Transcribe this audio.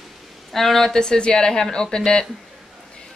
I don't know what this is yet. I haven't opened it.